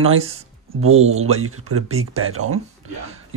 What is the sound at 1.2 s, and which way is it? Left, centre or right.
Speech, right.